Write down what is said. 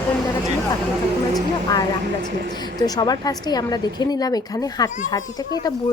বোন যারা ছিল, কাকু কাকিমা ছিল আর আমরা ছিলাম। তো সবার ফার্স্টেই আমরা দেখে নিলাম এখানে হাতিটাকে এটা।